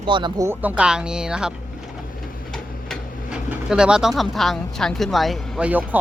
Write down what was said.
บ่อน้ำพุตรงกลางนี้นะครับ ก็เลยว่าต้องทำทางชันขึ้นไว้ยกของ